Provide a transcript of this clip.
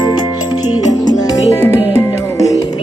ที่หลังไหล ดีเจโดรี